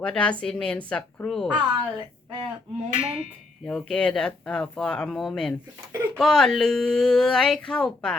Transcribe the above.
What does it mean สักครู่ Moment. เดี๋ยวโอเค that for a moment ก็เลื้อยเข้าป่า